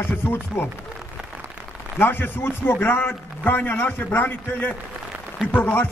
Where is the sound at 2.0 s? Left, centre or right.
Left.